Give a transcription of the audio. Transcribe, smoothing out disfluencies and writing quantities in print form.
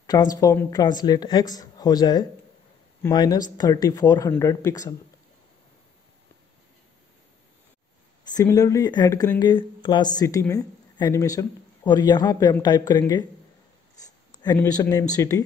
Transform translate x हो जाए -3400 pixel. Similarly add करेंगे क्लास सिटी में एनिमेशन और यहाँ पे हम टाइप करेंगे animation name city.